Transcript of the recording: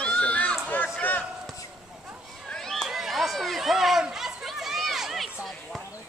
So you just Ask where you can.